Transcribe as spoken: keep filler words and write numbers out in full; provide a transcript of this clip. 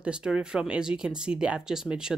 The story from, as you can see there, I've just made sure.